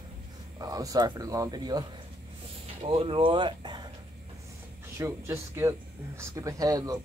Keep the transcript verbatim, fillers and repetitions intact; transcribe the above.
Uh, I'm sorry for the long video. Oh Lord. Shoot, just skip, skip ahead a little.